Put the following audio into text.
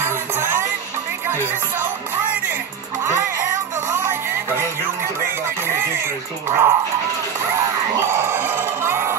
Because you're so pretty. I am the lion. I know you can be the king. Cool.